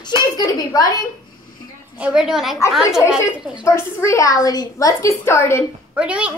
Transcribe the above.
She's going to be running And we're doing expectations versus reality. Let's get started. We're doing.